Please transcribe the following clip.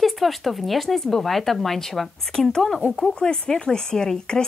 Что внешность бывает обманчива. Скинтон у куклы светло-серый.